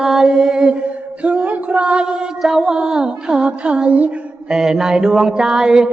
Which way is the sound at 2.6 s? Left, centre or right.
Centre.